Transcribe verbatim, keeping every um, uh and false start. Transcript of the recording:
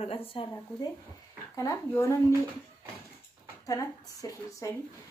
Waraqata isaa irraa kutee, kanaaf yoo namni kanatti sirreessanii.